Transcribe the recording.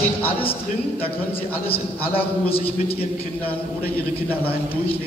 Steht alles drin, da können Sie alles in aller Ruhe sich mit Ihren Kindern oder Ihre Kinder allein durchlesen.